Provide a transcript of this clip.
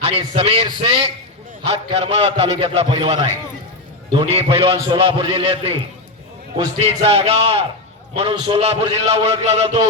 आणि समीर शेख हा करमाळा तालुक्यातला पैलवान आहे. दोन्ही पैलवान सोलापूर जिल्ह्यातले. कुस्तीचा आगार म्हणून सोलापूर जिल्हा ओळखला जातो.